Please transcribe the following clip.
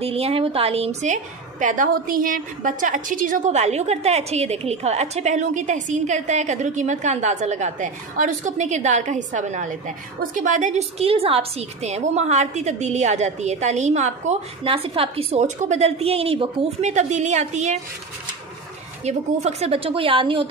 तब्दीलियाँ हैं वो तालीम से पैदा होती हैं। बच्चा अच्छी चीज़ों को वैल्यू करता है, अच्छे, ये देखें लिखा हुआ है, अच्छे पहलुओं की तहसीन करता है, कदर कीमत का अंदाज़ा लगाता है और उसको अपने किरदार का हिस्सा बना लेता है। उसके बाद है जो स्किल्स आप सीखते हैं वो महारती तब्दीली आ जाती है। तालीम आपको ना सिर्फ आपकी सोच को बदलती है, यानी वकूफ़ में तब्दीली आती है। ये वकूफ़ अक्सर बच्चों को याद नहीं होता।